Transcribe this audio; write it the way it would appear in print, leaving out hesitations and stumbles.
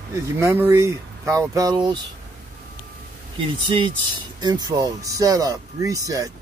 Here's your memory, power pedals, heated seats, info, setup, reset.